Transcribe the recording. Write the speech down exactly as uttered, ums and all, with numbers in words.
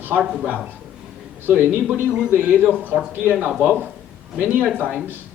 Heart valve. So anybody who's the age of forty and above, many a times.